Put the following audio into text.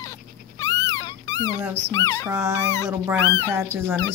He'll have some little brown patches on his